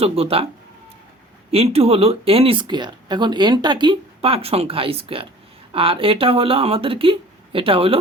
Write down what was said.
যোগ্যতা ইন্টু হলো N square. এখন এনটা কি? পাক সংখ্যা স্কোয়ার। আর এটা হলো আমাদের কি? এটা হলো।